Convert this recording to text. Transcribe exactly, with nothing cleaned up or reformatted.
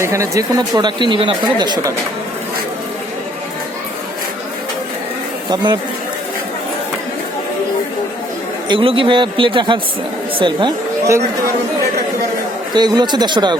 এখানে যে কোনো প্রোডাক্টই নেবেন আপনারা দেড়শো টাকা। তো আপনারা এগুলো কি ভাইয়া প্লেট রাখার সেলফ? হ্যাঁ, তো তো এগুলো হচ্ছে দেড়শো টাকা।